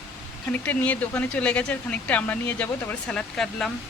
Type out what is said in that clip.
খানিকটা নিয়ে দোকানে চলে গেছে, আর খানিকটা আমরা নিয়ে যাবো। তারপরে স্যালাড কাটলাম।